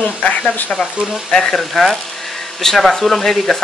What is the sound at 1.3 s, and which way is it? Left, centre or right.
Speech, centre.